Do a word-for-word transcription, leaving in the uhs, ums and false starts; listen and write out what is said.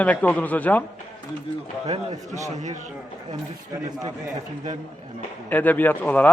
Emekli oldunuz hocam? Ben Eskişehir Endüstri Meslek Lisesi'nden emekli oldum. Edebiyat olarak.